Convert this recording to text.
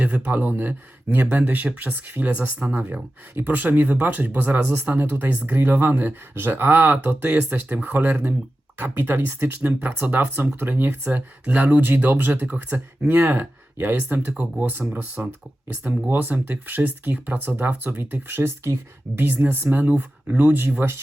Wypalony, nie będę się przez chwilę zastanawiał. I proszę mi wybaczyć, bo zaraz zostanę tutaj zgrillowany, że a, to ty jesteś tym cholernym kapitalistycznym pracodawcą, który nie chce dla ludzi dobrze, tylko chce. Nie! Ja jestem tylko głosem rozsądku. Jestem głosem tych wszystkich pracodawców i tych wszystkich biznesmenów, ludzi, właścicieli.